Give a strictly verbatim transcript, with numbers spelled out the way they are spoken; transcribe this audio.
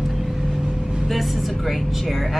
This is a great chair.